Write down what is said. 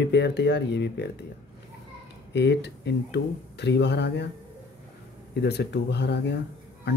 Pair तैयार, ये भी पेयर तैयार। 8 इंटू 3 बाहर आ गया, इधर से 2 बाहर आ गया।